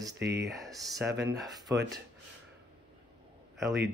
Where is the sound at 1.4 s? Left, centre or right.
Centre.